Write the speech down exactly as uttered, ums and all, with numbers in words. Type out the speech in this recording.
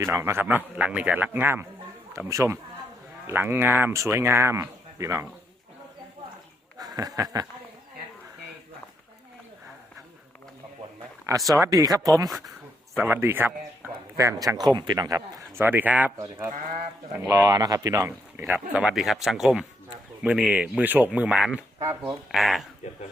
พี่น้องนะครับเนาะหลังนี้ก็หลังงามท่านผู้ชม หลังงามสวยงามพี่น้อง อ่ะสวัสดีครับผม สวัสดีครับแฟนช่างคมพี่น้องครับ สวัสดีครับ สวัสดีครับ ต้องรอนะครับพี่น้องนี่ครับ สวัสดีครับช่างคม มือนี้มือโชคมือหมาน ครับผม อ่า